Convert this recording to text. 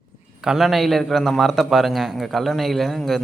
கல்லணையில் இருக்கிற அந்த மரத்தை பாருங்கள். இங்கே கல்லணையில் இங்கே.